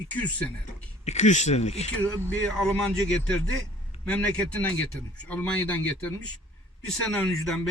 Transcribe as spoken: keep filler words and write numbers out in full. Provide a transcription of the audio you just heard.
iki yüz senelik. iki yüz senelik. İki, bir Almancı getirdi. Memleketinden getirmiş. Almanya'dan getirmiş. Bir sene önceden.